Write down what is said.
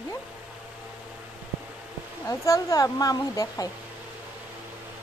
चल जा, मामुह देखाइ।